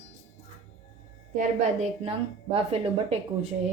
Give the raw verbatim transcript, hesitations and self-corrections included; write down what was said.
ત્યારબાદ એક નંગ બાફેલું બટેકું છે.